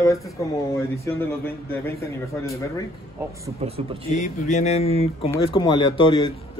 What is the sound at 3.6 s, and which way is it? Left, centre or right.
Speech, right.